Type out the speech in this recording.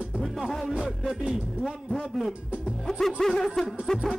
With my whole look, there be one problem. I teach you a lesson, so try.